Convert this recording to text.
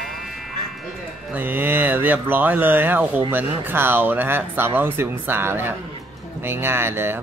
นี่เรียบร้อยเลยฮะโอ้โหเหมือนข่าวนะฮะ360องศาเลยฮะ ง่ายๆเลยครับ